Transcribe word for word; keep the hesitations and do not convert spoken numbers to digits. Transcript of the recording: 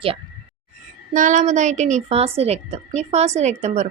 നാലാമതായിട്ട് നിഫാസ് രക്തം. നിഫാസ് രക്തം.